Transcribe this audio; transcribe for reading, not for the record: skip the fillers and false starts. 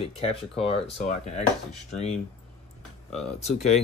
Capture card so I can actually stream 2K.